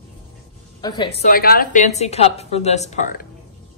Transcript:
Okay, so I got a fancy cup for this part.